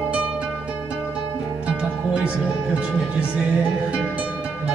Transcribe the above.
Tanta coisa que eu tinha a dizer.